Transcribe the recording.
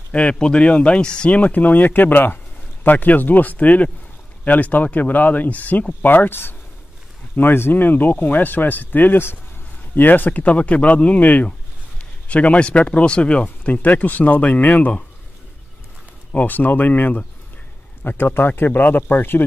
Poderia andar em cima que não ia quebrar. Tá aqui as duas telhas, ela estava quebrada em 5 partes. Nós emendou com SOS Telhas e essa aqui estava quebrada no meio. Chega mais perto para você ver, ó. Tem até aqui o sinal da emenda, ó. Ó, o sinal da emenda. Aqui ela estava quebrada, partida.